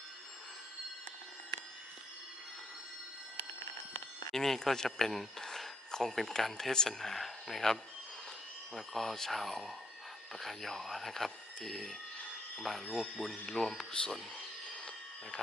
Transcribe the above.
ที่นี่ก็จะเป็น คงเป็นการเทศนานะครับ แล้วก็ชาวปกาเกอะญอนะครับที่มาร่วมบุญร่วมกุศล นะครับ